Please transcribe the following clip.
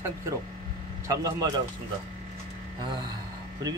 3kg 장어 한 마리 잡았습니다. 아, 분위기.